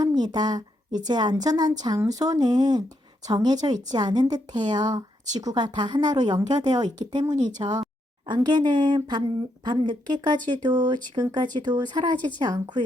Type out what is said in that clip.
합니다. 이제 안전한 장소는 정해져 있지 않은 듯해요. 지구가 다 하나로 연결되어 있기 때문이죠. 안개는 밤 늦게까지도 지금까지도 사라지지 않고요.